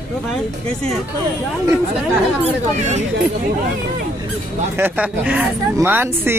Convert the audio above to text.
तो भाई कैसे हैं? मानसी।